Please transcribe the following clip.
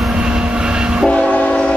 (no speech)